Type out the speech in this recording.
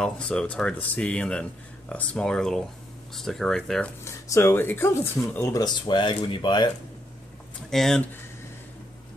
So it's hard to see, and then a smaller little sticker right there. So it comes with a little bit of swag when you buy it. And